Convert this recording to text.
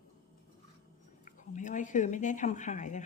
ของแม่อ้อยคือไม่ได้ทำขายเลย